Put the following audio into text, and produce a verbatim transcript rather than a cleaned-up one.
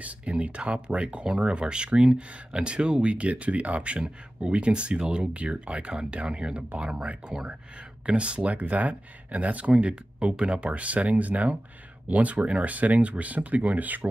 In the top right corner of our screen until we get to the option where we can see the little gear icon down here in the bottom right corner. We're gonna select that, and that's going to open up our settings now. Once we're in our settings, we're simply going to scroll